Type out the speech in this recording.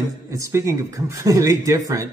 And speaking of completely different,